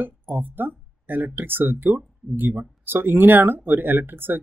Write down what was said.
Of the electric circuit given. So ഇങ്ങനെയാണ് ഒരു electric